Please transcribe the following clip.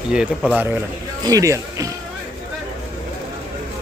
ఇవి అయితే 16,000 అండి మీడియాలు.